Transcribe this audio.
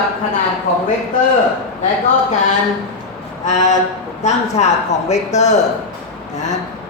ขนาดของเวกเตอร์ และก็การ ตั้งฉากของเวกเตอร์ นะ